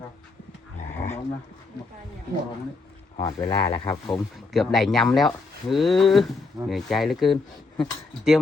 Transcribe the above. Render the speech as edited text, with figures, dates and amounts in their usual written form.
หอดเวลาแล้วครับ ผมเกือบได้ยำแล้วเออเหนื่อยใจเหลือเกิน เตรียม